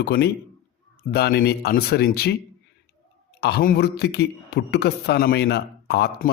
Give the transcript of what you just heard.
కొని దానిని అనుసరించి అహంవృత్తికి పుట్టుక స్థానమైన ఆత్మ.